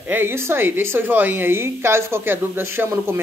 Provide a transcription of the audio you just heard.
É isso aí, deixe seu joinha aí. Caso qualquer dúvida, chama no comentário.